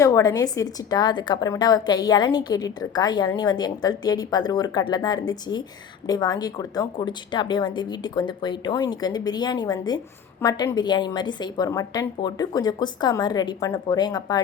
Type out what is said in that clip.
உடனே சிரிச்சிட்டா. அதுக்கப்புறமேட்டு அவள் இளநீ கேட்டுட்டு இருக்கா. இளநீ வந்து எங்கள் பார்த்தாலும் தேடி பார்த்துட்டு ஒரு கடையில் தான் இருந்துச்சு. அப்படியே வாங்கி கொடுத்தோம். குடிச்சிட்டு அப்படியே வந்து வீட்டுக்கு வந்து போயிட்டோம். இன்றைக்கி வந்து பிரியாணி வந்து மட்டன் பிரியாணி மாதிரி செய்ய போகிறோம். மட்டன் போட்டு கொஞ்சம் குஸ்கா மாதிரி ரெடி பண்ண போகிறோம். எங்கள் அப்பா.